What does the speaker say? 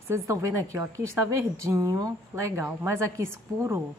Vocês estão vendo aqui, ó, aqui está verdinho, legal, mas aqui escuro.